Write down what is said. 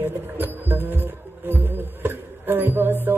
อายบ่ส